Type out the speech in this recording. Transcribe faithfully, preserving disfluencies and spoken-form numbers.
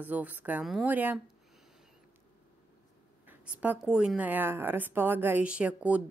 Азовское море. Спокойная, располагающая к